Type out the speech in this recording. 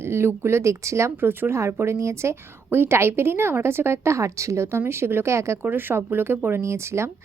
লুকগুলো দেখছিলাম, প্রচুর হার পরে নিয়েছে। ওই টাইপেরই না আমার কাছে কয়েকটা হার ছিল, তো আমি সেগুলোকে এক এক করে সবগুলোকে পরে নিয়েছিলাম।